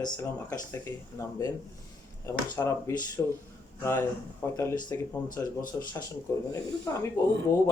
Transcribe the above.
আলাইহিস সালাম আকাশ থেকে নামবেন এবং সারা বিশ্ব প্রায় 45 থেকে 50 বছর শাসন করবেন। এগুলো তো আমি বহু বহু।